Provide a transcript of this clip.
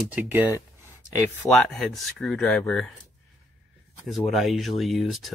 To get a flathead screwdriver is what I usually use to